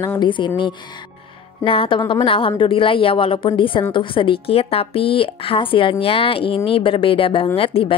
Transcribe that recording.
Di sini. Nah teman-teman, alhamdulillah ya, walaupun disentuh sedikit tapi hasilnya ini berbeda banget.